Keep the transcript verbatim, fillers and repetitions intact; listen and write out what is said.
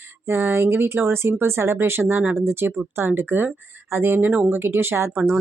எங்கள் வீட்டில் ஒரு சிம்பிள் செலப்ரேஷன் தான் நடந்துச்சு புத்தாண்டுக்கு. அது என்னென்னு உங்ககிட்டயும் ஷேர் பண்ணோம்.